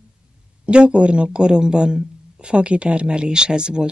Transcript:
Gyakornok koromban fakitermeléshez volt.